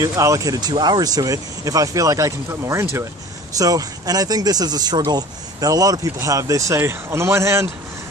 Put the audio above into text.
Allocated 2 hours to it if I feel like I can put more into it. So, and I think this is a struggle that a lot of people have. They say, on the one hand,